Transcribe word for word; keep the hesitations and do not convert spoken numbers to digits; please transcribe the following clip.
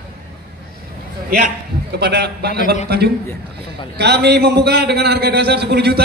Ya, kepada Bang Abang Tanjung. Kami membuka dengan harga dasar sepuluh juta.